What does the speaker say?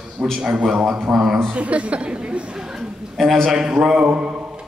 which I will, I promise. And as I grow